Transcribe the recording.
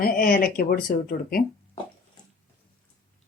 ഏലക്ക പൊടിച്ചത് ഇട്ട് കൊടുക്കുക.